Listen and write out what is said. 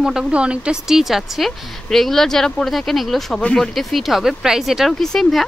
মোটামুটি অনেকটা স্টিচ আছে। রেগুলার যারা পরে থাকেন এগুলো সবার বডিতে ফিট হবে। প্রাইস এটারও কি সেম ভাইয়া?